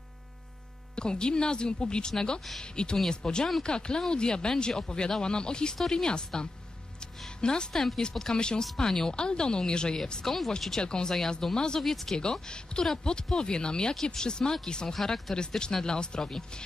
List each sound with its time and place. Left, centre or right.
0.9 s speech: left
7.7 s speech: centre
10.2 s speech: centre
10.8 s speech: left
11.8 s speech: centre
12.2 s speech: left
15.0 s speech: centre
15.3 s speech: left